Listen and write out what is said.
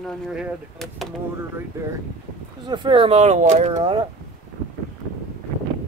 On your head, that's the motor right there. There's a fair amount of wire on it.